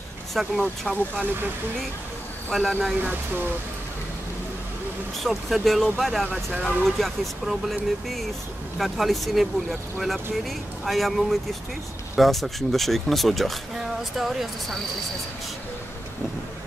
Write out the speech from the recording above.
საკმაოდ ჩამოყალიბებული, ყველანაირად მსოფლმხედველობა, რაღაცა, რავი, ოჯახის პრობლემები, ის გათვალისწინებული აქვს ყველაფერი აი ამ მომენტისთვის. რა ასაკში უნდა შეიქმნას ოჯახი? 22-23 წლის ასაკში.